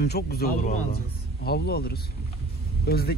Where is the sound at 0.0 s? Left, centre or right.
Left.